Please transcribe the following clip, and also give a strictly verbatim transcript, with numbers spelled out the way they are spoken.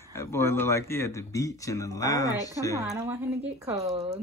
That boy look like he at the beach in the lounge. All right, come on. I don't want him to get cold.